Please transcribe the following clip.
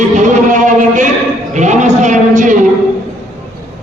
పదవులు రావాలంటే గ్రామ స్థాయి నుంచి.